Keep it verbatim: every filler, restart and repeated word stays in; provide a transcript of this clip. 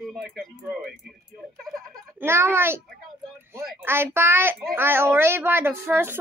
Now I I buy I already buy the first.